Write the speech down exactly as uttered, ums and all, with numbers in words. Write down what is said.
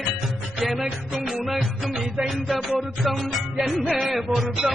எனக்கும் உனக்கும் இசைந்த பொருத்தம் என்ன பொருத்தம்?